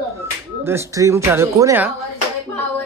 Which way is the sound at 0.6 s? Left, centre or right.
Centre.